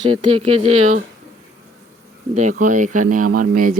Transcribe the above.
থেকে যেও। দেখো এখানে আমার মেজ।